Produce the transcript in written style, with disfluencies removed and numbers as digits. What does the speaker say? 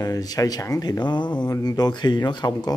Xây sẵn thì nó đôi khi nó không có.